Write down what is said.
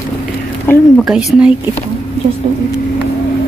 Alam mo ba guys, Nike ito. Just do it.